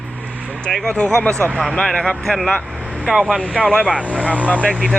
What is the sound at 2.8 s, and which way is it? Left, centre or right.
Vehicle, right.